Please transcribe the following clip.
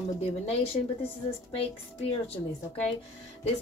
Of divination, but this is a fake spiritualist, okay? This